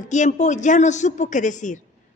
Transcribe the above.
Tiempo ya no supo qué decir.